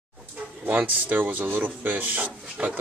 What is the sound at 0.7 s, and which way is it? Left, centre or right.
Speech, right.